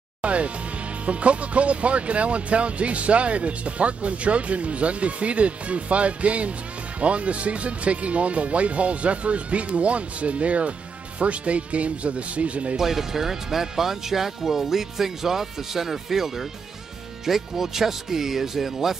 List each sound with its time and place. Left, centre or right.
0.2 s music: right
1.0 s speech: right
12.7 s speech: centre